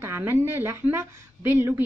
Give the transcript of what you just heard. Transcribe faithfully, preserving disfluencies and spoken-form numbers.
عملنا لحمه باللوبيا.